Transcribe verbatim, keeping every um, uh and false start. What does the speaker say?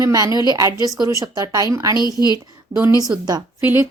Manually adjust करू शकता time आणि हीट दोन्ही सुद्धा. फिलिप्स.